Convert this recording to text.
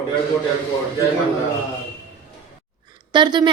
येळकोट येळकोट, जय मल्हार. तर तुम्ही.